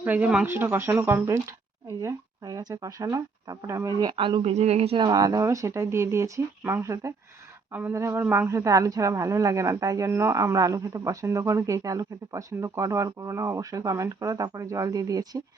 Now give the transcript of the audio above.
এই যে মাংসটা কষানো কমপ্লিট, এই যে হয়ে গেছে কষানো। তারপরে আমি যে আলু ভেজে রেখেছিলাম আলাদাভাবে, সেটাই দিয়ে দিয়েছি মাংসতে। আমাদের আবার মাংসতে আলু ছাড়া ভালো লাগে না, তাই জন্য আমরা আলু খেতে পছন্দ করি। কে কে আলু খেতে পছন্দ করো আর করো না অবশ্যই কমেন্ট করো। তারপরে জল দিয়ে দিয়েছি।